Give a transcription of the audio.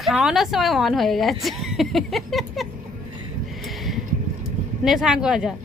খাওয়ানোর সময় অন হয়ে গেছে। নে শাঁখ বাজা।